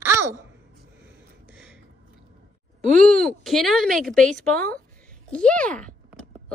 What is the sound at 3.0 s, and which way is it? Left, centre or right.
Speech, centre.